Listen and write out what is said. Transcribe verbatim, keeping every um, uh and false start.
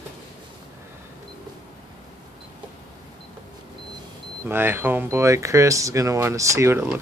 My homeboy Chris is gonna wanna see what it looks